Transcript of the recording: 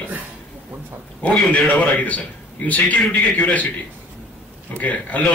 ಹೋಗಿ ಒಂದ್ 2 ಅವರ್ ಆಗಿದೆ ಸರ್. ಇವ್ ಸೆಕ್ಯೂರಿಟಿಗೆ ಕ್ಯೂರಿಯಾಸಿಟಿ, ಓಕೆ, ಅಲ್ಲ.